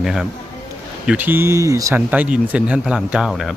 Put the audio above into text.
นะครับ อยู่ที่ชั้นใต้ดินเซ็นทรัลพระราม9นะครับ